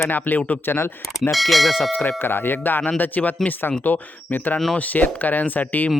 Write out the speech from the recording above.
आणि आपले YouTube channel नक्की एकदा सबस्क्राईब करा. एकदा आनंदाची बातमीच सांगतो मित्रांनो, शेतकऱ्यांसाठी.